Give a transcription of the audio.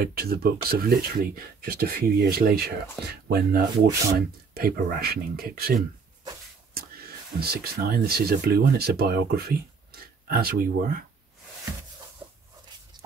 To the books of literally just a few years later when wartime paper rationing kicks in. 169, this is a blue one, it's a biography, As We Were.